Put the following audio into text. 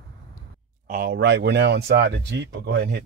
All right, we're now inside the Jeep. We'll go ahead and hit